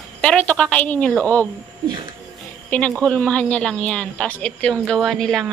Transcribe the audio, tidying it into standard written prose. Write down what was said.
Pero ito kakainin yung loob. Pinaghulmahan niya lang yan. Tapos ito yung gawa nila.